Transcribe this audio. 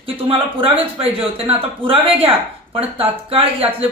की तुम्हाला पुरावेच पाहिजे होते ना, आता पुरावे घ्या, पण तात्काळ यातले.